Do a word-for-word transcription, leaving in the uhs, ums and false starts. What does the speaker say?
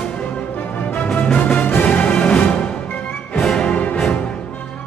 (no speech)